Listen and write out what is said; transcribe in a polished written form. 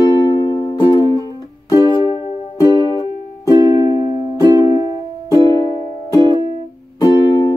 (no speech)